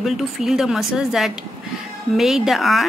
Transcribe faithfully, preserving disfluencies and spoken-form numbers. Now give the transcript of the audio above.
Able to feel the muscles that made the arm.